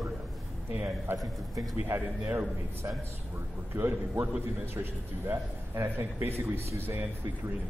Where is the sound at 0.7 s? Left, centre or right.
Right.